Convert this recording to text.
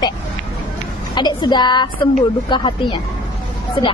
Adek sudah sembuh duka hatinya? Sudah.